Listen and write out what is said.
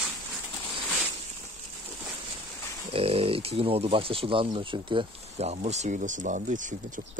2 gün oldu bahçe sulanmıyor çünkü yağmur suyuyla sulandığı için çok da.